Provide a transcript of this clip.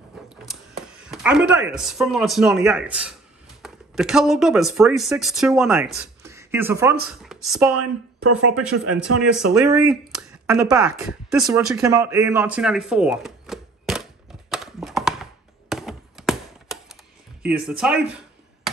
Amadeus from 1998. The catalog number is 36218. Here's the front, spine, profile picture of Antonio Salieri, and the back. This originally came out in 1994. Here's the tape.